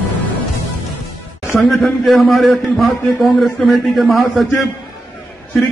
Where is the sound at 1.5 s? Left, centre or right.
Centre.